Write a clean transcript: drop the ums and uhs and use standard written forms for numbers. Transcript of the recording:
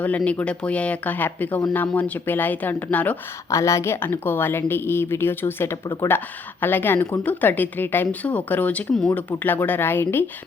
గొడవలన్నీ కూడా పోయాక హ్యాపీగా ఉన్నాము అని చెప్పి ఎలా అయితే అంటున్నారో అలాగే అనుకోవాలండి. ఈ వీడియో చూసేటప్పుడు కూడా అలాగే అనుకుంటూ 33 టైమ్స్ ఒక రోజుకి 3 పూట్ల కూడా రాయండి.